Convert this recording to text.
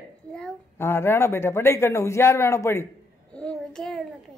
हाँ, रहणो बेटा, पढ़ाई करनो, होशियार रहणो पड़ी। होशियार रहणो पड़ी।